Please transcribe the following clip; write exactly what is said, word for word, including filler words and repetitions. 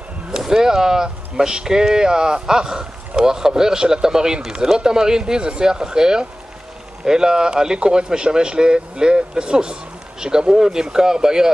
זה המשקה האח או החבר של התמרינדי. זה לא תמרינדי, זה שיח אחר, אלא הליקורץ משמש לסוס, שגם הוא נמכר בעיר.